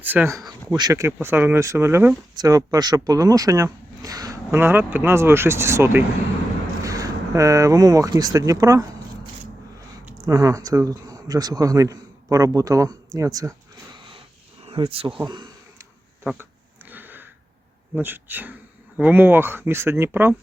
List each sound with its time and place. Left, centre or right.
0.0 s speech: right
0.7 s speech: right
0.9 s speech: right
2.3 s a man's voice: right
4.5 s speech: right
6.8 s speech: right
10.2 s a man's voice: right
14.8 s speech: right
16.9 s a sound: right
17.9 s speech: right